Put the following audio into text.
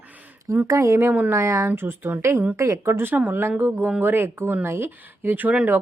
ఇంకా ఏమేమి ఉన్నాయా అని చూస్తుంటే ఇంకా ఎక్కడ చూసినా ముల్లంగు గోంగూర ఎక్కువ ఉన్నాయి. ఇది చూడండి.